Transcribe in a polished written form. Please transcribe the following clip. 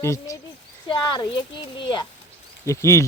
चार, एक ही लिया. एक.